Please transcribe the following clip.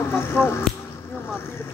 My coat. You my.